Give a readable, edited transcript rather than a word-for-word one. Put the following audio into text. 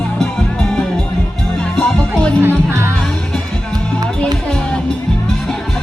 ขอบพระคุณนะคะ ขอเรียนเชิญ